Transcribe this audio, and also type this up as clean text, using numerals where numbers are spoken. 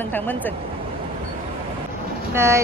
नोंथांमोनजों। नै।